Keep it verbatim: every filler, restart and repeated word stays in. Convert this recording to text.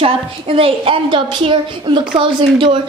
Trap, and they end up here in the closing door.